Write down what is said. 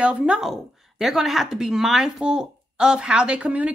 No. They're going to have to be mindful of how they communicate.